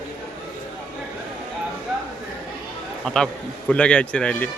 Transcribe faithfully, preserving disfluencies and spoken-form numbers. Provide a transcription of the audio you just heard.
आता फुलं घ्यायची राहिली.